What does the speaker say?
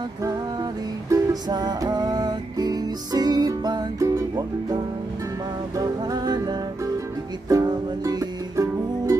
Maghari sa aking isipan. Huwag kang mabahala, di kita malilimutan.